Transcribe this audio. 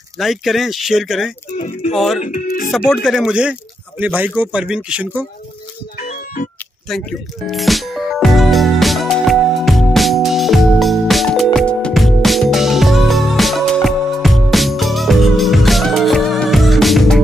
Like करें, share करें और सपोर्ट करें मुझे, अपने भाई को, परवीन किशन को। Thank you.